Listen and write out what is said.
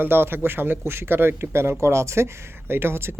দেওয়া থাকবে, সামনে কুশি কাটার একটি প্যানেল করা আছে। এটা হচ্ছে।